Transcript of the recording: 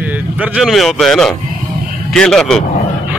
दर्जन में होता है ना केला तो।